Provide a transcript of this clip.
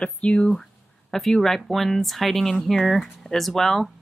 A few ripe ones hiding in here as well.